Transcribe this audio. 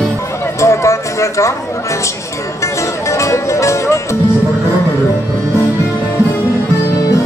Όταν είναι κάπουνε ψυχή. Σε παρακαλώ λίγο.